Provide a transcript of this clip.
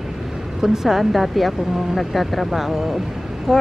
Kung saan dati akong nagtatrabaho. Of